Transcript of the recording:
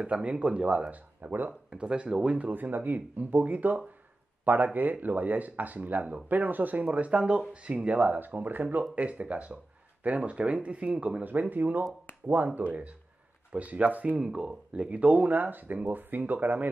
También con llevadas, ¿de acuerdo? Entonces lo voy introduciendo aquí un poquito para que lo vayáis asimilando. Pero nosotros seguimos restando sin llevadas, como por ejemplo este caso. Tenemos que 25 menos 21, ¿cuánto es? Pues si yo a 5 le quito una, si tengo 5 caramelos,